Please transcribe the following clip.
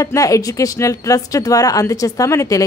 రత్న educational trust ద్వారా అందజేస్తామని తెలియజేశారు.